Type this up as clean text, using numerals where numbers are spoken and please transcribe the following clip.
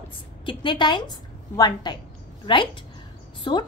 कितने times? One time, right? So